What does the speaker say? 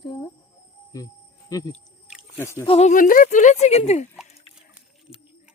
হুম হুম। বাবা বন্ধুরা তুলেছে কিন্তু।